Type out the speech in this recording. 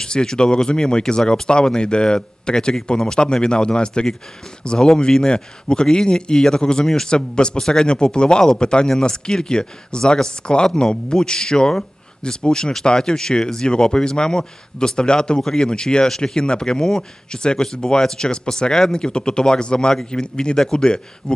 Всі чудово розуміємо, які зараз обставини, йде третій рік повномасштабна війна, 11-й рік загалом війни в Україні. І я так розумію, що це безпосередньо повпливало. Питання, наскільки зараз складно будь-що зі Сполучених Штатів чи з Європи візьмемо, доставляти в Україну. Чи є шляхи напряму, чи це якось відбувається через посередників, тобто товар з Америки, він іде куди? В